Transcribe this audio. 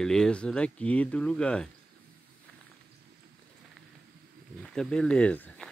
Beleza daqui do lugar. Muita beleza.